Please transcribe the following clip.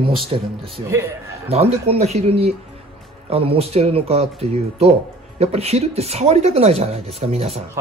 模してるんですよ。なんでこんなヒルに模してるのかっていうと、やっぱりヒルって触りたくないじゃないですか、皆さん。